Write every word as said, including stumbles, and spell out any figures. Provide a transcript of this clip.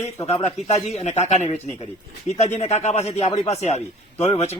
તો કે આપણા પિતાજી અને કાકાને વેચણી કરી. પિતાજી અને કાકા પાસેથી આપણી પાસે આવી. તો હવે વચમાં.